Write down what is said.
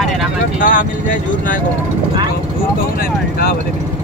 था मिल जाए, झूठ ना कहूँ, झूठ कहूँ नहीं, था भले मिल जाए।